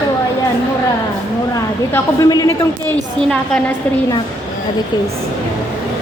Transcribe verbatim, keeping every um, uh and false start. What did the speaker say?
So, ayan, mura, mura. Dito ako bumili nitong case, Hinaka na Hinaka. Lagi case.